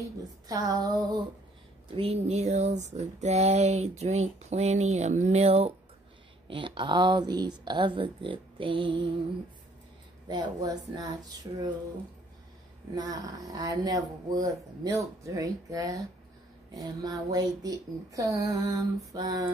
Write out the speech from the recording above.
Was told 3 meals a day, drink plenty of milk, and all these other good things. That was not true. Nah, I never was a milk drinker, and my weight didn't come from